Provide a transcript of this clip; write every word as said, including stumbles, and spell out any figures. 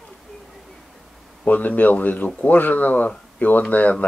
Он имел в виду Кожинова, и он, наверное,